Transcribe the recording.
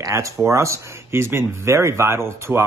Ads for us. He's been very vital to our